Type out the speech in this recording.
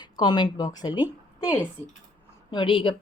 Comment ಬಾಕ್ಸಲ್ಲಿ ತಿಳಿಸಿ. ನೋಡಿ, ಈಗ.